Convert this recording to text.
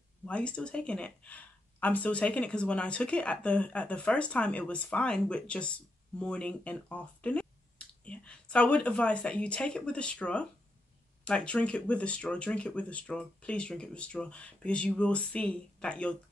Why are you still taking it? I'm still taking it because when I took it at the first time, it was fine with just morning and afternoon. Yeah. So I would advise that you take it with a straw, like drink it with a straw, drink it with a straw. Please drink it with a straw, because you will see that your